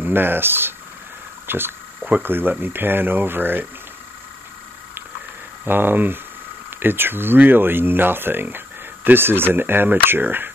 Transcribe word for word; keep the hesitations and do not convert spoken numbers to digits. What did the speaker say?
Mess. Just quickly let me pan over it. Um, it's really nothing. This is an amateur.